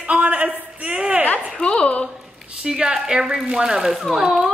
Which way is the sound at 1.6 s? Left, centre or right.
Left.